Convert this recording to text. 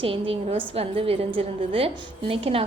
Changing rose வந்து விரிஞ்சிருந்தது. இன்றைக்கி நான்.